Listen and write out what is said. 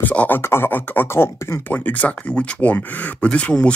I can't pinpoint exactly which one, but this one was.